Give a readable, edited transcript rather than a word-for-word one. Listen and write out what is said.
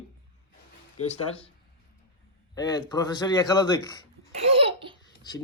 Göster. Evet, profesörü yakaladık. Şimdi